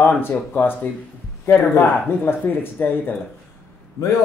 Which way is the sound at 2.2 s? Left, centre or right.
Left.